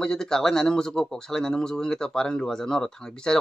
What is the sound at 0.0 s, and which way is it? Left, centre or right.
A man's voice, centre.